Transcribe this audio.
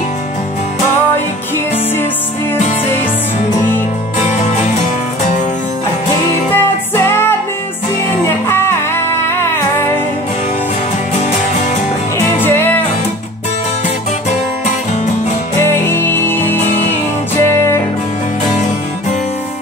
All your kisses still taste sweet. I hate that sadness in your eyes. Angel, angel.